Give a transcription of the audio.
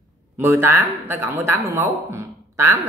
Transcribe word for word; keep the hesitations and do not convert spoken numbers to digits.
mười tám ta cộng với tám mươi mốt, tám.